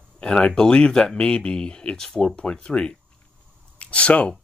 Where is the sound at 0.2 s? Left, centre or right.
Left.